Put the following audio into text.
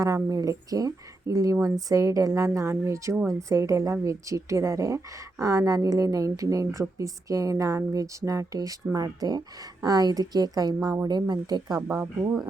ಮೇಳಕ್ಕೆ. ಇಲ್ಲಿ ಒಂದು ಸೈಡೆಲ್ಲ ನಾನ್ ವೆಜ್ಜು, ಒಂದು ಸೈಡೆಲ್ಲ ವೆಜ್ ಇಟ್ಟಿದ್ದಾರೆ. ನಾನಿಲ್ಲಿ 99 ರುಪೀಸ್ಗೆ ನಾನ್ ವೆಜ್ನ ಟೇಸ್ಟ್ ಮಾಡಿದೆ. ಇದಕ್ಕೆ ಕೈಮಾ ವಡೆ ಮತ್ತು ಕಬಾಬು.